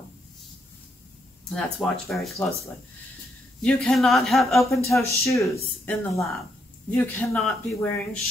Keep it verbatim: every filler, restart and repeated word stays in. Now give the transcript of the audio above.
That's watched very closely. You cannot have open-toe shoes in the lab. You cannot be wearing